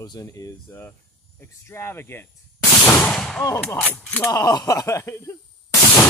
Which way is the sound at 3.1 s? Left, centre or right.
Centre.